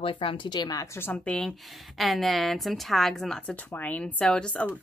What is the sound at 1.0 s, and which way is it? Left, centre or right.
Speech, left.